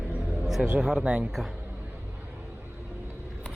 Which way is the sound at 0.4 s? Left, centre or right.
Centre.